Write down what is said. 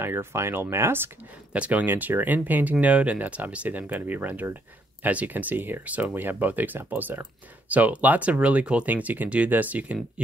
Now your final mask that's going into your inpainting node, and that's obviously then going to be rendered as you can see here. So we have both examples there. So lots of really cool things you can do this. You can